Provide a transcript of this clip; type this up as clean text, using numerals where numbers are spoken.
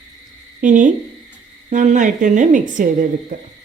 ഇനി നന്നായിട്ട് തന്നെ മിക്സ് ചെയ്തെടുക്കുക.